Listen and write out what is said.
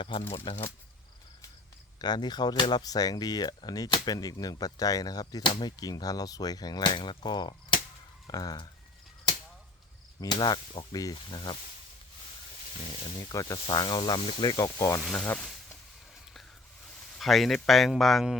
พันธุ์หมดนะครับ การที่เขาได้รับแสงดีอ่ะอันนี้จะเป็นอีกหนึ่งปัจจัยนะครับ ที่ทำให้กิ่งพันธุ์เราสวยแข็งแรงแล้วก็ มีรากออกดีนะครับ นี่อันนี้ก็จะสางเอาลำเล็กๆออกก่อนนะครับ ไผ่ในแปลงบาง